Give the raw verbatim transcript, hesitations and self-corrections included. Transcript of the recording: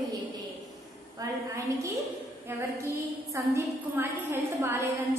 వాళ్ళు ఆయనకి ఎవరికి సందీప్ కుమార్కి హెల్త్ బాగాలేదని.